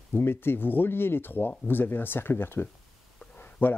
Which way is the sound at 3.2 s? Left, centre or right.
Left.